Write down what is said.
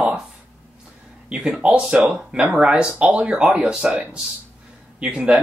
Off. You can also memorize all of your audio settings. You can then